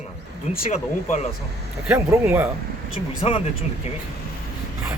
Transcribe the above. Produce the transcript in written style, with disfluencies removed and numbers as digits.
눈치가 너무 빨라서. 그냥 물어본 거야. 지금 뭐 이상한데 좀 느낌이?